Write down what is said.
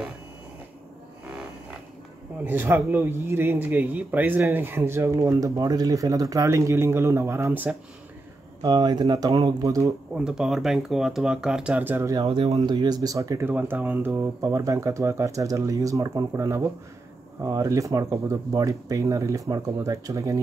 ನಿಜವಾಗ್ಲೂ ಈ ರೇಂಜ್ಗೆ, ಈ ಪ್ರೈಸ್ ರೇಂಜ್ಗೆ ನಿಜವಾಗ್ಲೂ ಒಂದು ಬಾಡಿ ರಿಲೀಫ್. ಎಲ್ಲಾದರೂ ಟ್ರಾವೆಲಿಂಗ್ ಗೀವ್ಲಿಂಗಲ್ಲೂ ನಾವು ಆರಾಮ್ಸೆ ಇದನ್ನು ತೊಗೊಂಡು ಹೋಗ್ಬೋದು. ಒಂದು ಪವರ್ ಬ್ಯಾಂಕು ಅಥವಾ ಕಾರ್ ಚಾರ್ಜರ್, ಯಾವುದೇ ಒಂದು USB socket ಇರುವಂಥ ಒಂದು ಪವರ್ ಬ್ಯಾಂಕ್ ಅಥವಾ ಕಾರ್ ಚಾರ್ಜರಲ್ಲಿ ಯೂಸ್ ಮಾಡ್ಕೊಂಡು ಕೂಡ ನಾವು ರಿಲೀಫ್ ಮಾಡ್ಕೋಬೋದು, ಬಾಡಿ ಪೇಯ್ನ ರಿಲೀಫ್ ಮಾಡ್ಕೋಬೋದು ಆ್ಯಕ್ಚುಲಾಗಿ.